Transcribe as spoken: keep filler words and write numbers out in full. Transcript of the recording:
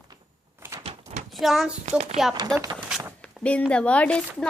Şu an stok yaptık. Benim de vardı eskiden.